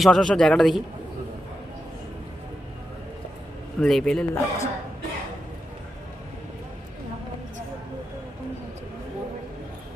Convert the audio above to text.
সর সর সর, জায়গাটা দেখি। লেভেলের লাগছে।